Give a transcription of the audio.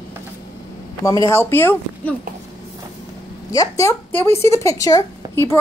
Want me to help you? No. Yep, there we see the picture. He brought.